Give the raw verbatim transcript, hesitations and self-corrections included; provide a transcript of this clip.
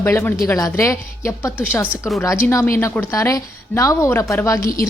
ಬೆಳವಣಿಗೆಗಳಾದ್ರೆ ಎಪ್ಪತ್ತು ಶಾಸಕರು ರಾಜೀನಾಮೆಯನ್ನ ಕೊಡ್ತಾರೆ, ನಾವು ಅವರ ಪರವಾಗಿ.